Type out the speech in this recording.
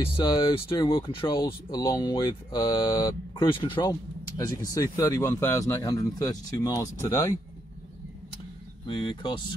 So steering wheel controls along with cruise control. As you can see, 31,832 miles today. Moving across,